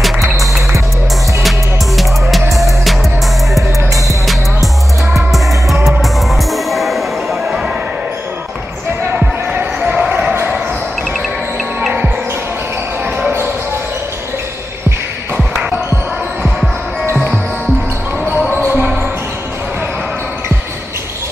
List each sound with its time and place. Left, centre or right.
2.5 s music: centre
5.1 s music: centre
9.1 s basketball bounce: right
18.7 s basketball bounce: right